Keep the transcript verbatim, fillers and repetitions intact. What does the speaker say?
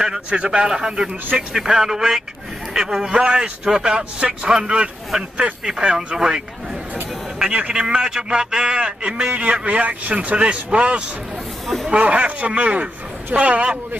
Tenants is about a hundred and sixty pounds a week. It will rise to about six hundred and fifty pounds a week. And you can imagine what their immediate reaction to this was. We'll have to move. Or